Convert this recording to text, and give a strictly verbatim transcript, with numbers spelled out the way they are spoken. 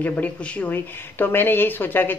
मुझे बड़ी खुशी हुई। तो मैंने यही सोचा कि।